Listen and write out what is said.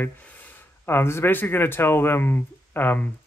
This is basically going to tell them